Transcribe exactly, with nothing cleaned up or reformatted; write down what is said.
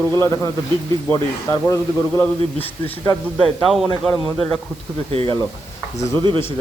গরুগুলো দেখুন এত big big body, তারপরে যদি গরুগুলো যদি বিশ ত্রিশ লিটার দুধ দেয় তাও মনে করেন মধ্যে এটা খুঁতখুঁতে খেয়ে গেল যে যদি বেশি দেয়।